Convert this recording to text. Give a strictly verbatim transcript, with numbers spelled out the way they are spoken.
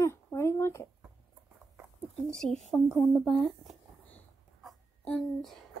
Yeah, really like it. You can see Funko on the back. And